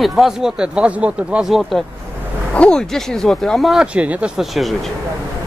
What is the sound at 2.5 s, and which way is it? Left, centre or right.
Speech, centre.